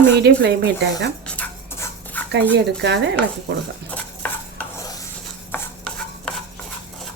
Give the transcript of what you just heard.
Medium ഫ്ലെയിമിൽ ഇട്ടേക്കാം. കൈ എടുക്കാതെ ഇളക്കി കൊടുക്കാം.